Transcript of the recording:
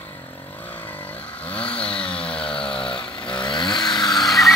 (no speech)